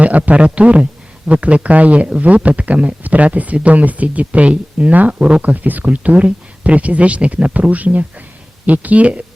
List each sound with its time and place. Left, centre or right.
0.0 s speech: right